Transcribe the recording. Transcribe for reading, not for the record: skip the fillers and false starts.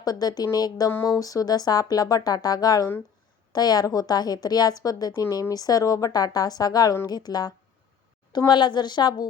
पद्धतीने एकदम मऊसूद असा आपला बटाटा गाळून तयार होत आहे. तर याच पद्धतीने मी सर्व बटाटा असा गाळून घेतला. तुम्हाला जर शाबू